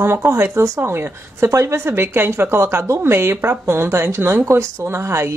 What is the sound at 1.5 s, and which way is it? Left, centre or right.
A woman's voice, right.